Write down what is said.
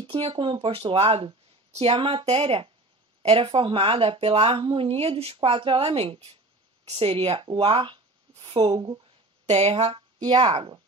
Tinha como postulado que a matéria era formada pela harmonia dos quatro elementos, que seria o ar, fogo, terra e a água.